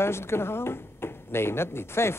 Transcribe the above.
1000 kunnen halen? Nee, net niet.